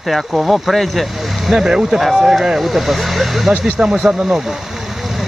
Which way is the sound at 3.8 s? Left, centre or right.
Right.